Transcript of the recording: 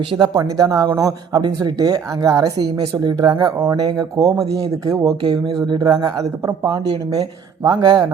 விஷயத்த பண்ணி தானே ஆகணும் அப்படின்னு சொல்லிட்டு அங்கே அரசியுமே சொல்லிடுறாங்க. உடனே எங்கள் கோமதியும் இதுக்கு ஓகேவுமே சொல்லிடுறாங்க. அதுக்கப்புறம் பாண்டியனுமே வாங்க.